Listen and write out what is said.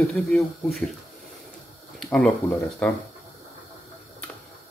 Trebuie un fir. Am luat culoarea asta.